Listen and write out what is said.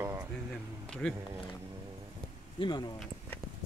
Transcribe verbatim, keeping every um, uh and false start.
全然もうこれ今の。